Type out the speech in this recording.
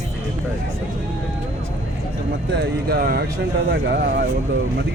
ಅಂತ ಈ ಸಂದರ್ಭದಲ್ಲಿ. ಮತ್ತೆ ಈಗ ಆಕ್ಸಿಡೆಂಟ್ ಆದಾಗ ಆ ಒಂದು ಮದಿಗೆ.